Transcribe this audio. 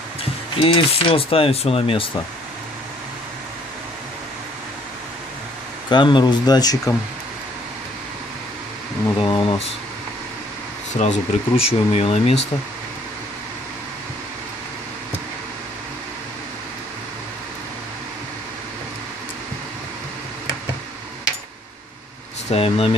И все, ставим все на место. Камеру с датчиком. Вот она у нас. Сразу прикручиваем ее на место. Ставим на место.